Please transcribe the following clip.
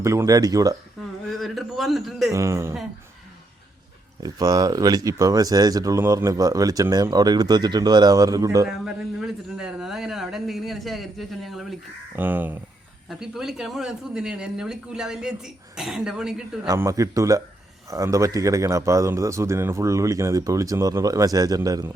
കൊണ്ടേ അടിക്കൂടാ. ഒരു ട്രിപ്പ് വന്നിട്ടുണ്ട്. ഇപ്പൊ മെസ്സേജ് അയച്ചിട്ടുള്ളൂ പറഞ്ഞു. ഇപ്പൊ വെളിച്ചെണ്ണയും അവിടെ എടുത്ത് വെച്ചിട്ടുണ്ട്, വരാൻ പറഞ്ഞിട്ടുണ്ടോ? ഞാൻ പറഞ്ഞു ഇന്ന് വിളിച്ചിട്ടുണ്ടായിരുന്നു. അതങ്ങനെയാണ്, അവിടെ എന്തെങ്കിലും ഇങ്ങനെ ശേഖരിച്ച് വെച്ചോണ്ട് ഞങ്ങളെ വിളിക്കും. അപ്പൊ ഇപ്പൊ വിളിക്കണ മുഴുവൻ സുധിനെയാണ്, എന്നെ വിളിക്കൂല വലിയ ചേച്ചി, എന്റെ പണി കിട്ടൂല. അമ്മ കിട്ടൂല, എന്താ പറ്റി കിടക്കണം. അപ്പൊ അതുകൊണ്ട് സുധിനെ ഫുള്ള് വിളിക്കണത്. ഇപ്പൊ വിളിച്ചെന്ന് പറഞ്ഞ മെസ്സേജ് അയച്ചിട്ടുണ്ടായിരുന്നു.